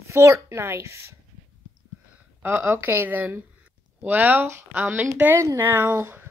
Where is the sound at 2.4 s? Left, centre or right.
Right.